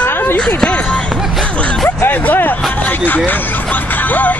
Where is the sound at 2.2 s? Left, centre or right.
Left.